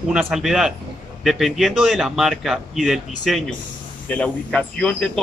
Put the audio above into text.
Una salvedad, dependiendo de la marca y del diseño, de la ubicación de